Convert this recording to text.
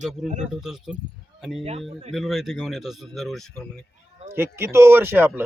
तुळजापूरून पेटवत असतो आणि बेलोरा येथे घेऊन येत असतो दरवर्षीप्रमाणे. हे किती वर्ष आहे आपलं?